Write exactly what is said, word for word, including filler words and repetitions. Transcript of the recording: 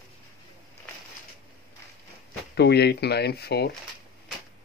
Two eight nine four.